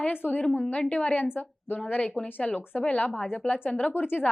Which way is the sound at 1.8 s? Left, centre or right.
Left.